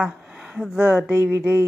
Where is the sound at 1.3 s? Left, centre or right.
Right.